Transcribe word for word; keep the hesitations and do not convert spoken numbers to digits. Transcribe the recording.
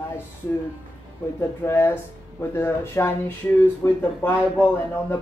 Nice suit, with the dress, with the shiny shoes, with the Bible, and on the